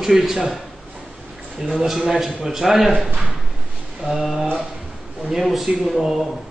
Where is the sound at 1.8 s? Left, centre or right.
Centre.